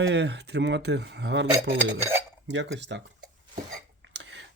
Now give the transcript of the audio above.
Має тримати гарно проливи. Якось так.